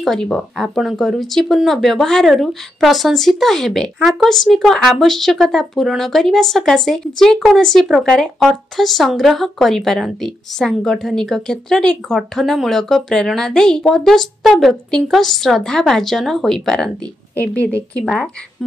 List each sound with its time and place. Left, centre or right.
0.0 s speech: centre
17.4 s a woman's voice: centre
18.0 s speech: centre